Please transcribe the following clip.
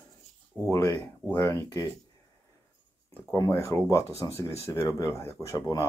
Úhly, úhelníky. Taková moje chlouba, to jsem si kdysi vyrobil jako šabonár.